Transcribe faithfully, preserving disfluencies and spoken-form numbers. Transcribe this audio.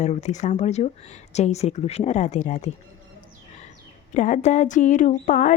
જરૂરથી સાંભળજો. જય શ્રી કૃષ્ણ, રાધે રાધે. રાધાજી રૂપાળી.